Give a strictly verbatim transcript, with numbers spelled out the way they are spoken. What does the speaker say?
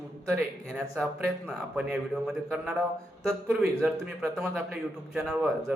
उत्तरे घेण्याचा प्रयत्न आपण या व्हिडिओमध्ये करणार आहोत. तत्पूर्वी जर तुम्ही प्रथमच आपल्या यूट्यूब चॅनलवर जर